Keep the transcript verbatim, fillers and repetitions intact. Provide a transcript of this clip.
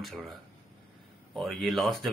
चल रहा है। और ये लास्ट जब।